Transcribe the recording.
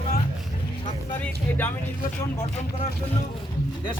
7 তারিখ এই ডামি নির্বাচন বর্জন করার জন্য দেশ।